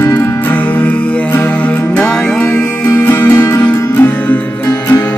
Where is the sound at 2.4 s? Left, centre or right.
Left.